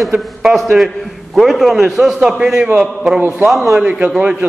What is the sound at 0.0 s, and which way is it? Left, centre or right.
A man's voice, centre.